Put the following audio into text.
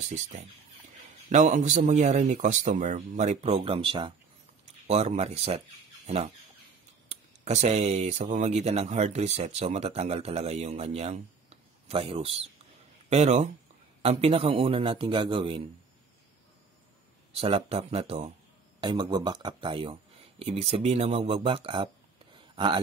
System. Now, ang gusto mangyari ni customer, ma-reprogram siya or ma-reset. Ano? Kasi sa pamagitan ng hard reset, so matatanggal talaga yung kanyang virus. Pero, ang pinakang una natin gagawin sa laptop na to ay magba-backup tayo. Ibig sabihin na magba-backup,